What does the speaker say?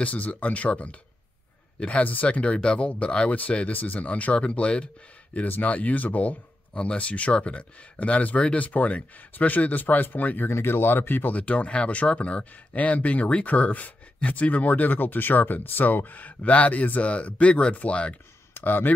This is unsharpened. It has a secondary bevel, but I would say this is an unsharpened blade. It is not usable unless you sharpen it. And that is very disappointing, especially at this price point. You're going to get a lot of people that don't have a sharpener, and being a recurve, it's even more difficult to sharpen. So that is a big red flag. Maybe.